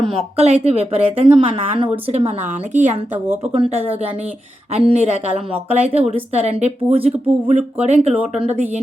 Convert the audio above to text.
మొక్కలైతే విపరీతంగా మా నాన్న ఉడిసాడు. మా నాన్నకి ఎంత ఓపిక ఉంటుందో కానీ అన్ని రకాల మొక్కలైతే ఉడుస్తారండి. పూజకు పువ్వులకు కూడా ఇంక లోటు ఉండదు.